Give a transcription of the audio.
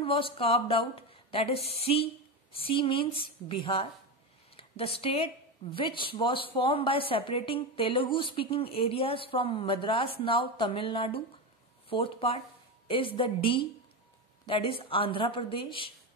Was carved out, that is C. C means Bihar. The state which was formed by separating Telugu speaking areas from Madras, now Tamil Nadu, fourth part, is the D, that is Andhra Pradesh.